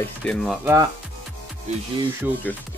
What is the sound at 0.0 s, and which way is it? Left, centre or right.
Speech, centre.